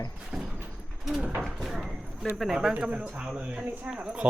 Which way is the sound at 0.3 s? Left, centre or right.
Centre.